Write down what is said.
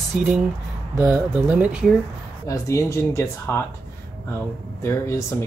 Exceeding the limit here. As the engine gets hot, there is some